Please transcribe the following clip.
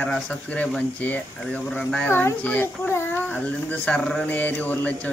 Subscribe வந்துச்சு. அதுக்கப்புறம் 2000 வந்துச்சு. அதுலேருந்து சர்றன்னு ஏறி 1 லட்சம்.